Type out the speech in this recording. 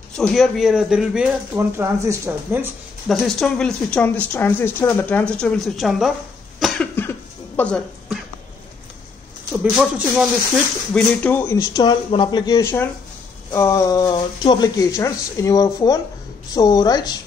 So here there will be one transistor, means the system will switch on this transistor and the transistor will switch on the buzzer. So before switching on this switch, we need to install one application, two applications in your phone. So right.